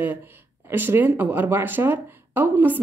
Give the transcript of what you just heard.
20 أو 4 عشار أو نص.